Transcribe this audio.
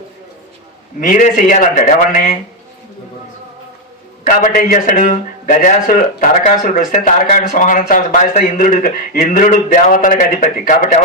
మీరే చెయ్యాలంటాడు. ఎవరిని? కాబట్టి ఏం చేస్తాడు? తారకాసురుడు వస్తే తారకాన్ని సంహరించాల్సిన బాధ్యత ఇంద్రుడు దేవతలకు అధిపతి కాబట్టి.